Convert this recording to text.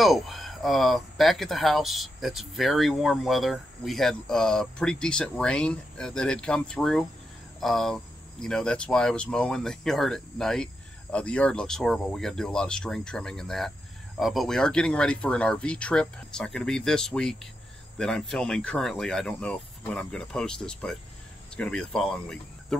So, back at the house, it's very warm weather. We had pretty decent rain that had come through. You know, that's why I was mowing the yard at night. The yard looks horrible. We got to do a lot of string trimming in that. But we are getting ready for an RV trip. It's not going to be this week that I'm filming currently. I don't know when I'm going to post this, but it's going to be the following week. The